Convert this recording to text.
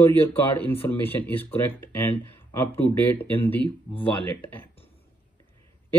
Your card information is correct and up to date in the wallet app.